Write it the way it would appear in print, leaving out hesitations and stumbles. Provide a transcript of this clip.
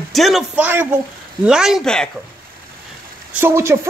Identifiable linebacker. So with your